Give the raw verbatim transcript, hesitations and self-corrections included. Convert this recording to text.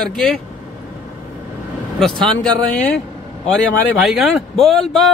करके प्रस्थान कर रहे हैं। और ये हमारे भाईगण बोल।